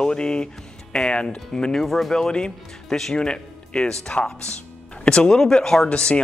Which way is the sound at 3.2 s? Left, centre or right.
Left.